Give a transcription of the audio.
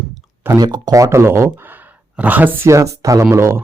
తన యొక్క కోటలో రహస్య స్థలములో.